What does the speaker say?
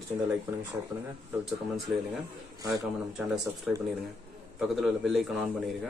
பிடிச்சிருந்தா லைக் பண்ணுங்கள், ஷேர் பண்ணுங்கள், டவுட்ஸை கமெண்ட்ஸில் எழுதுங்க. மறக்காமல் நம்ம சேனலை சப்ஸ்கிரைப் பண்ணிடுங்க. பக்கத்தில் உள்ள bell icon on பண்ணிடுங்க.